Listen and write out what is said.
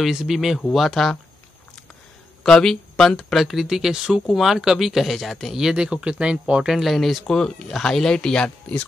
ईस्वी में हुआ था। कवि पंत प्रकृति के सुकुमार कवि कहे जाते हैं। ये देखो कितना इंपॉर्टेंट लाइन है, इसको हाईलाइट याद, इसको।